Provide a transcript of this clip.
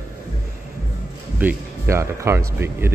Big. Yeah, the car is big. It